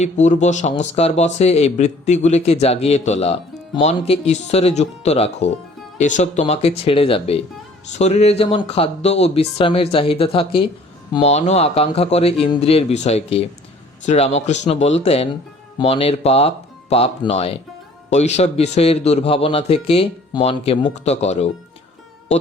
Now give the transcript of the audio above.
পূর্ব সংস্কার বশে এই বৃত্তিগুলিকে জাগিয়ে তোলা। মনকে ঈশ্বরে যুক্ত রাখো, এসব তোমাকে ছেড়ে যাবে। শরীরে যেমন খাদ্য ও বিশ্রামের চাহিদা থাকে, মনও আকাঙ্ক্ষা করে ইন্দ্রিয়ের বিষয়কে। শ্রীরামকৃষ্ণ বলতেন, মনের পাপ পাপ নয়, ঐসব বিষয়ের দুর্ভাবনা থেকে মনকে মুক্ত করো।